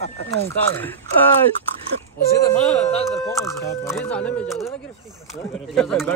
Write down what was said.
وزه ما تا در کوم. ظالم اجازه نگرفتی.